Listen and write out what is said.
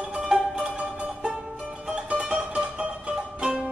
(no speech)